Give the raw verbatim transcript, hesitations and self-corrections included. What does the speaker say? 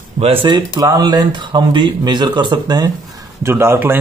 वैसे plan length हम भी मेजर कर सकते हैं, जो डार्क लाइन।